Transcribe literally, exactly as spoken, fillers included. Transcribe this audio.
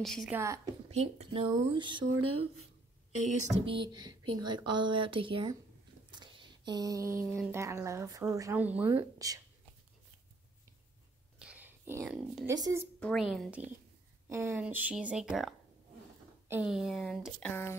And she's got a pink nose, sort of. It used to be pink like all the way up to here. And I love her so much. And this is Brandy, and she's a girl. And um,